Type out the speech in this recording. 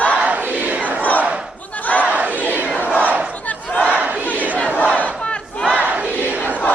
Вона.